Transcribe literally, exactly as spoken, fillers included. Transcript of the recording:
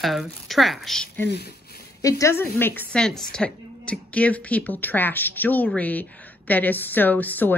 of trash. And it doesn't make sense to, to give people trash jewelry that is so soiled.